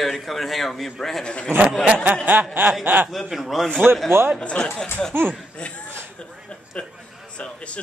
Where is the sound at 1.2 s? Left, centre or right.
Left.